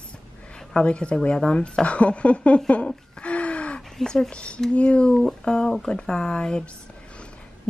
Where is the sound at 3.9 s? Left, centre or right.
Centre.